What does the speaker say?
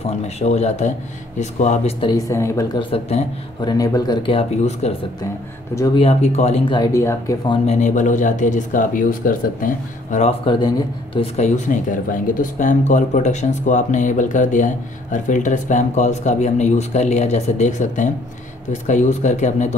Phone में show हो जाता है। इसको आप इस तरीके से इनेबल कर सकते हैं और इनेबल करके आप यूज़ कर सकते हैं। तो जो भी आपकी कॉलिंग का आईडी आपके फ़ोन में इनेबल हो जाती है जिसका आप यूज़ कर सकते हैं, और ऑफ़ कर देंगे तो इसका यूज़ नहीं कर पाएंगे। तो spam call protections को आपने इनेबल कर दिया है और filter spam calls का भी हमने यूज़ कर लिया जैसे देख सकते हैं। तो इसका यूज़ करके अपने।